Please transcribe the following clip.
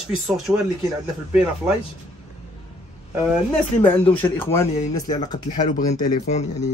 في ال software اللي كاين عندنا في ال P9 Lite. الناس اللي ما عندهمش الاخوان، يعني الناس اللي على قد الحال وباغيين تليفون يعني.